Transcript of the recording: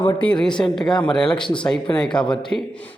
కాబట్టి రీసెంట్గా మరి ఎలక్షన్స్ అయిపోయినాయి కాబట్టి.